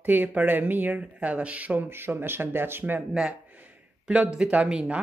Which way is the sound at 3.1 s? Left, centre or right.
Centre.